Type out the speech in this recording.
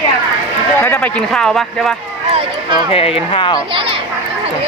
น่าจะไปกินข้าวปะใช่ปะ โอเคกินข้าว แหละ.